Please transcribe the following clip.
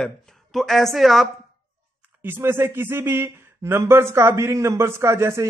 तो ऐसे आप इसमें से किसी भी नंबर्स का, बीयरिंग नंबर्स का, जैसे।